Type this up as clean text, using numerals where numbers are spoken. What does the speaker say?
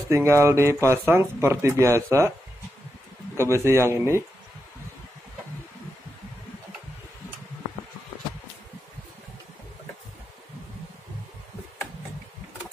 Tinggal dipasang seperti biasa ke besi yang ini.